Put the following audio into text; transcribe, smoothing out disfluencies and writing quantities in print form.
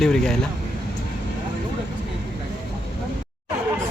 Delivery घ्यायला.